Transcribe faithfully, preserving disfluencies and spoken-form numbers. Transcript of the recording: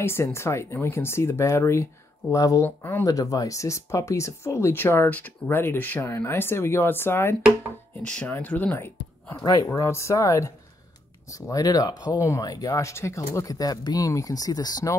Nice and tight, and we can see the battery level on the device. This puppy's fully charged, ready to shine. I say we go outside and shine through the night. All right, we're outside. Let's light it up. Oh my gosh, take a look at that beam. You can see the snow.